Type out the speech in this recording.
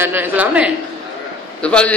Islam ni. Sebab.